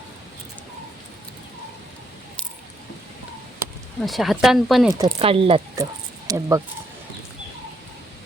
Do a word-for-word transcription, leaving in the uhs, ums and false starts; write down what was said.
अशा हातान पण येतात काढलात तर. हे बघ.